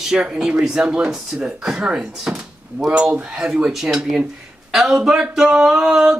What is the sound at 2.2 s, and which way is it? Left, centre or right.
Drawer open or close, centre.